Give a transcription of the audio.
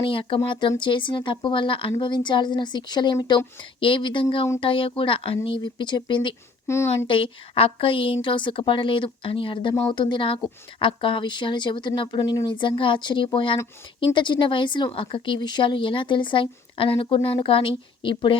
అక్క మాత్రం చేసిన తప్పు వల్ల అనుభవించాల్సిన శిక్షలేమిటో, ఏ విధంగా ఉంటాయో కూడా అన్నీ విప్పి చెప్పింది. అంటే అక్క ఏ ఇంట్లో సుఖపడలేదు అని అర్థమవుతుంది నాకు. అక్క ఆ విషయాలు చెబుతున్నప్పుడు నేను నిజంగా ఆశ్చర్యపోయాను. ఇంత చిన్న వయసులో అక్కకి ఈ విషయాలు ఎలా తెలిసాయి అని అనుకున్నాను. కానీ ఇప్పుడే.